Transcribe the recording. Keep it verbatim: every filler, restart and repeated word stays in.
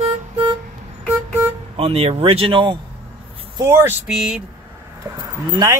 On the original four-speed.